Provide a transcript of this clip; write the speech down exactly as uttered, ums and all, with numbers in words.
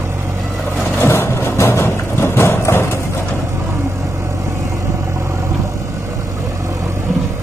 (no speech)